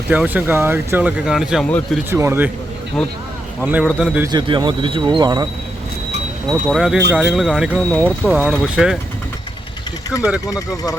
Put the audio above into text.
അത്യാവശ്യം കാഴ്ചകളൊക്കെ കാണിച്ച് നമ്മൾ തിരിച്ചു പോണത്. നമ്മൾ അന്ന് ഇവിടെ തന്നെ തിരിച്ചെത്തി, നമ്മൾ തിരിച്ചു പോവുകയാണ്. നമ്മൾ കുറേ അധികം കാര്യങ്ങൾ കാണിക്കണമെന്ന് ഓർത്തതാണ്, പക്ഷേ തിക്കും തിരക്കുമെന്നൊക്കെ.